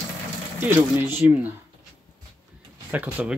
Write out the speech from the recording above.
i równie zimna. Tak oto wygląda.